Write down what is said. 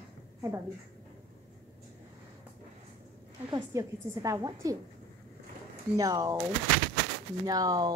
Hi, Bubby. I'm gonna steal kisses if I want to. No. No.